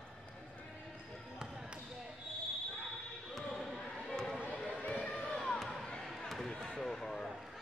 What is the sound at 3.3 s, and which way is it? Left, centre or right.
Basketball bounce, centre.